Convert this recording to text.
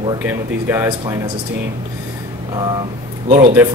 Work in with these guys, playing as a team. A little different.